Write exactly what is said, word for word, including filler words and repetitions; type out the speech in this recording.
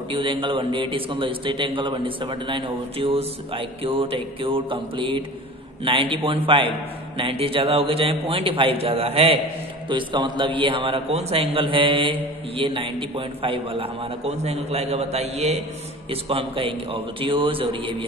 Obtuse angle one eighty, इसका मतलब straight angle one seventy nine, obtuse, acute, acute, complete, ninety point five, ninety ज़्यादा हो गया चाहे पॉइंट फाइव ज़्यादा है, तो इसका मतलब ये हमारा कौन सा एंगल है, ये ninety point five वाला हमारा कौन सा एंगल कहलाएगा बताइए, इसको हम कहेंगे ऑब्ट्यूज। और ये भी।